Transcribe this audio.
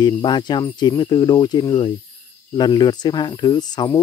394 đô trên người, lần lượt xếp hạng thứ 61.